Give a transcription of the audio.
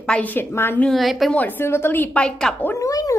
ไปเฉียดมาเหนื่อยไปหมดซื้อลอตเตอรี่ไปกลับโอ้เหนื่อยเหนื่อย